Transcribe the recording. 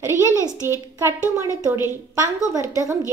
Real estate, கட்டுமான தொழில், பங்கு வர்த்தகம்.